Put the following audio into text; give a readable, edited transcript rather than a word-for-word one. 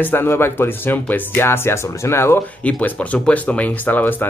Esta nueva actualización pues ya se ha solucionado y pues por supuesto me he instalado esta